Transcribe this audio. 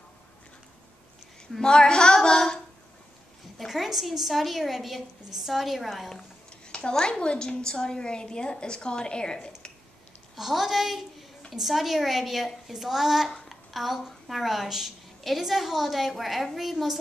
Marhaba! The currency in Saudi Arabia is the Saudi Riyal. The language in Saudi Arabia is called Arabic. A holiday in Saudi Arabia is Laylat al-Miraj. It is a holiday where every Muslim